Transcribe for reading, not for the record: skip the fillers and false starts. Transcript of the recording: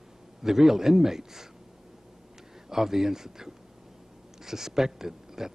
The real inmates of the Institute suspected that